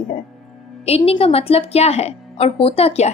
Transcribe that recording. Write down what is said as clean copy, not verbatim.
है। एडनी का मतलब क्या है और होता क्या?